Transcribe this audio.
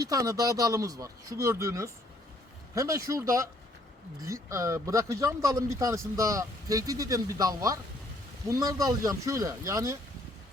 Bir tane daha dalımız var. Şu gördüğünüz. Hemen şurada bırakacağım dalın bir tanesini daha tehdit eden bir dal var. Bunları da alacağım şöyle. Yani.